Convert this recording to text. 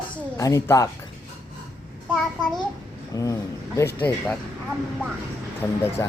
आणि ताक. बेस्ट आहे ताक. थंड चांगलं.